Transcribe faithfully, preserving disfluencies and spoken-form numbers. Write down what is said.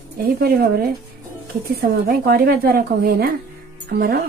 ଏହିପରି ଭାବରେ କିଛି ସମୟ ପାଇଁ କରିବା ଦ୍ୱାରା କଣ ହୁଏ ନା, ଆମର।